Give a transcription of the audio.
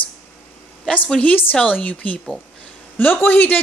That's what he's telling you people. Look what he did.